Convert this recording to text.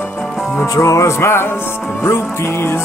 Majora's Mask, rupees.